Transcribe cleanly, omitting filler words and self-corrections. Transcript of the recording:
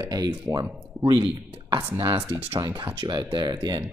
A form. Really, that's nasty to try and catch you out there at the end.